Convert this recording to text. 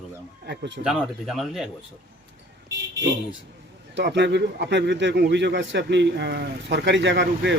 হবে আমার। এক বছর। জানুয়ারিতে, জানুয়ারি এক বছর এই নিয়েছি। তো আপনার বিরুদ্ধে এরকম অভিযোগ আসছে, আপনি সরকারি জায়গার উপরে।